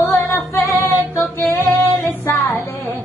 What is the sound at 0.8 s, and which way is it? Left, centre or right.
Music, left.